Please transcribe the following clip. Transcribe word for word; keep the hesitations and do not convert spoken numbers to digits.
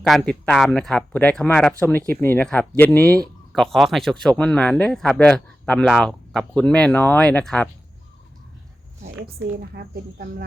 การติดตามนะครับผู้ใดเข้ามารับชมในคลิปนี้นะครับ เย็นนี้ก็ขอให้โชคๆมันๆเด้อครับเด้อตำลาวกับคุณแม่น้อยนะครับ FC นะคะ เป็นตำ